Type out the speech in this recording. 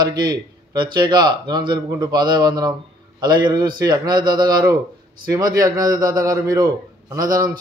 గారికి ప్రత్యేక దినం తెలుపుకుంటూ పాదాభివందనం. అలాగే ఈరోజు శ్రీ అగ్నాథ దాత గారు, శ్రీమతి అగ్నాథ దాత గారు మీరు అన్నదానం.